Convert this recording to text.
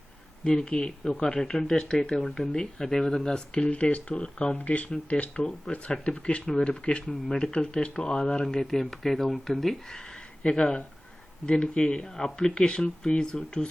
దీనికి ఒక written test అయితే ఉంటుంది. అదేవిధంగా skill test, competition test, certification verification, medical test ఆధారంగా అయితే ఎంపిక అయితే ఉంటుంది. ఇక దీనికి అప్లికేషన్ ఫీజు.